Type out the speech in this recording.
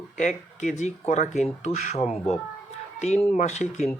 1 KG করা কিন্তু সম্ভব। 3 মাসে কিন্তু।